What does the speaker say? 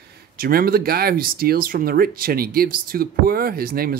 Do you remember the guy who steals from the rich and he gives to the poor? His name is